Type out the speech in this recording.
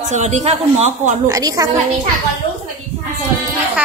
สวัสดีค่ะคุณหมอก่อนลูก สวัสดีค่ะ สวัสดีค่ะก่อนลูก สวัสดีค่ะ สวัสดีค่ะ